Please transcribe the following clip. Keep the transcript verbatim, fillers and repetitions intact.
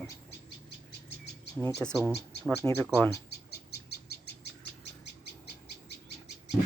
วันนี้จะส่งรถนี้ไปก่อน